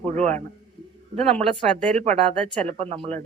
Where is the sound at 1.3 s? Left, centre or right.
Right.